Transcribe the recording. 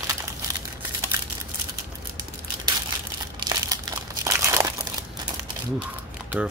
Ooh,